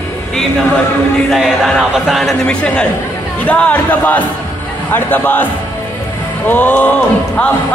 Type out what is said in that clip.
Team number 2 ചെയ്ത ഏതാനും അവസാന നിമിഷങ്ങൾ. ഇതാ അടുത്ത പാസ്, അടുത്ത പാസ്. ഓ, up.